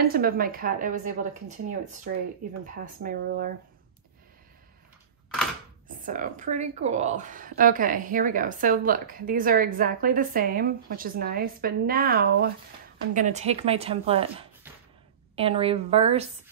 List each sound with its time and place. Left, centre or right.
0.0 s speech: right
6.0 s speech: right
15.3 s a woman's voice: centre